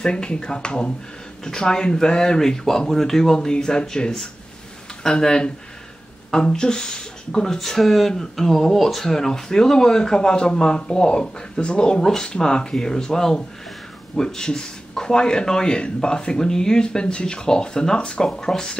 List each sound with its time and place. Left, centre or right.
0.0 s speech: left
5.0 s speech: centre
7.5 s speech: centre